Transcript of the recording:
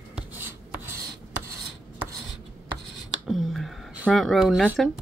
Front row, nothing.